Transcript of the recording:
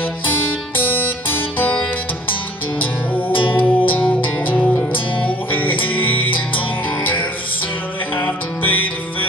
Oh, hey, you don't necessarily have to pay the